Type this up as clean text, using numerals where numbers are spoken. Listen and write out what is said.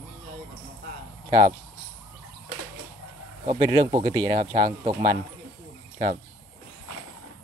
ครับ ก็เป็นเรื่องปกตินะครับ ช้างตกมัน ครับ